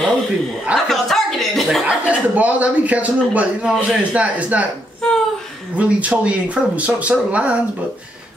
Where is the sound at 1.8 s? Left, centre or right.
Centre.